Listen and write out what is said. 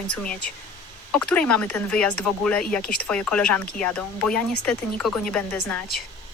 Mieć. O której mamy ten wyjazd w ogóle i jakieś twoje koleżanki jadą, bo ja niestety nikogo nie będę znać.